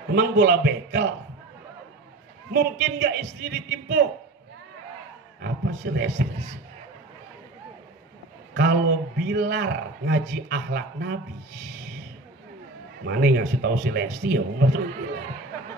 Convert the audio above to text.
Emang bola bekel? Mungkin nggak istri ditimpuk? Apa sih Lesti? Kalau Bilar ngaji akhlak Nabi, mana yang ngasih tahu si Lesti ya, maksud Bilar.